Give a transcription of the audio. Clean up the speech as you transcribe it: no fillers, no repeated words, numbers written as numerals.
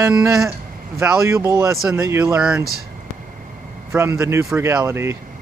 Valuable lesson that you learned from the new Frugality.